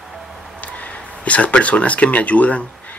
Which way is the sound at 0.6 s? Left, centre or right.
Left.